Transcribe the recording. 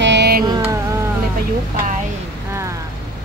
ง เออ ก็เลยประยุกต์ไป อ่า